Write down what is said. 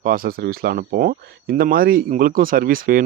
Parcel சர்வீஸில் அனுப்புவோம். இந்த மாதிரி உங்களுக்கும் சர்வீஸ் வேணும்.